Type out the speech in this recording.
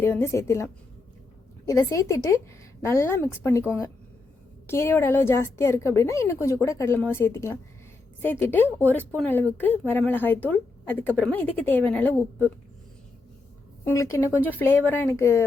வந்து சேர்த்திடலாம். இதை சேர்த்துட்டு நல்லா மிக்ஸ் பண்ணிக்கோங்க. கீரையோட அளவு ஜாஸ்தியாக இருக்குது அப்படின்னா இன்னும் கொஞ்சம் கூட கடலை மாவு சேர்த்திக்கலாம். சேர்த்துட்டு ஒரு ஸ்பூன் அளவுக்கு வரமிளகாய் தூள், அதுக்கப்புறமா இதுக்கு தேவையான அளவு உப்பு. உங்களுக்கு இன்னும் கொஞ்சம் ஃப்ளேவராக எனக்கு